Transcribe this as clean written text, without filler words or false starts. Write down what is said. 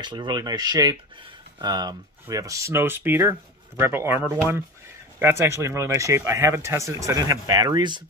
Actually, really nice shape. We have a Snowspeeder, the Rebel Armored one. That's actually in really nice shape. I haven't tested it because I didn't have batteries.